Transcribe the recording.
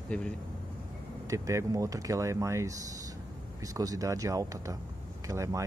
Deveria ter pego uma outra que ela é mais viscosidade alta, tá? Que ela é mais.